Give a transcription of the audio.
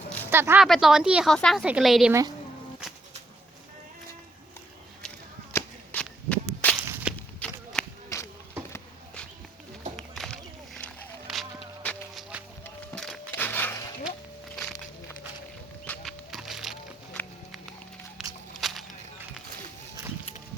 ตัดภาพไปตอนที่เขาสร้างเสร็จกันเลยดีไหม